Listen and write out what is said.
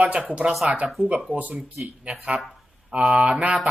จักขุประสาทจับคู่กับโกซุนกินะครับ หน้าตา